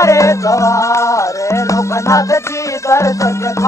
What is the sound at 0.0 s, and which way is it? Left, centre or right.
Music, left.